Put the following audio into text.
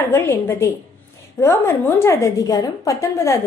என்பதே. ரோமர் 3வது அதிகாரம் 19வது.